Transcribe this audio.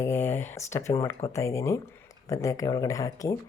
Stuffing ಮಾಡ್ಕೋತಾ ಇದ್ದೀನಿ, ಬದನೆಕಾಯಿ ಒಳಗಡೆ ಹಾಕಿ.